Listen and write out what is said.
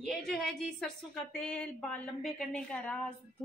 ये जो है जी सरसों का तेल, बाल लंबे करने का राज।